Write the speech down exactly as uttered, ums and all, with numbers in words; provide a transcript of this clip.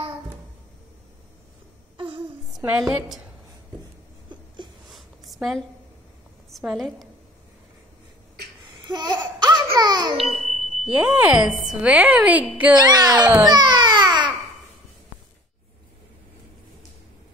Smell it. Smell. Smell it. Apple. Yes, very good. Apple.